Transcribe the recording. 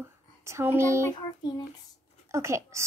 Tell me. I got my car, Phoenix. Okay.